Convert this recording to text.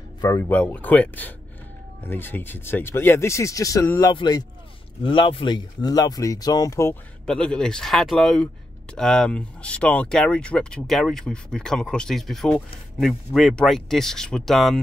Very well equipped. And these heated seats. But yeah, this is just a lovely, lovely, lovely example. But look at this, Hadlow Star Garage, reputable garage. We've come across these before. New rear brake discs were done.